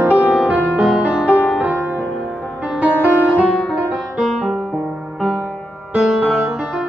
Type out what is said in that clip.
(no speech)